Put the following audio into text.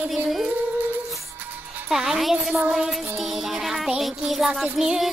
Blues. Angus Moore is dead and I think he's lost his muse.